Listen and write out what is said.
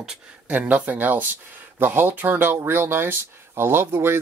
And nothing else. The hull turned out real nice. I love the way